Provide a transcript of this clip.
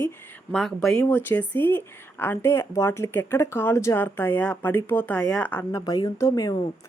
మాకు భయం వచ్చేసి, అంటే వాటికి ఎక్కడ కాలు జారుతాయా, పడిపోతాయా అన్న భయంతో మేము.